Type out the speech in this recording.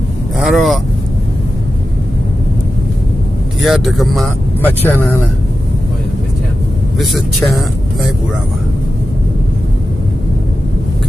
ဒါတော့ဒီကဒကမမချမ်းလားလား ဟုတ်ရဲ့မချမ်း မစ္စချမ်းလိုက်ပူရာပါ။